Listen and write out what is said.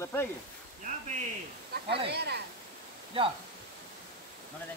Le pegue. Ya, ve. La carrera. Ya. No le den.